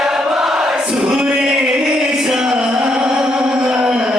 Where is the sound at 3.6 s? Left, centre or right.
Right.